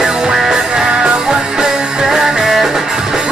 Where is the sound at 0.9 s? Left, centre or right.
Centre.